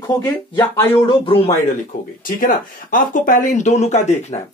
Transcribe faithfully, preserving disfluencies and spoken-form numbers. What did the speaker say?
लिखोगे या iodo bromide लिखोगे, ठीक है ना। आपको पहले इन दोनों का देखना है।